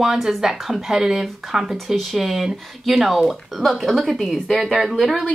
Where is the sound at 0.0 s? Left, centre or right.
Centre.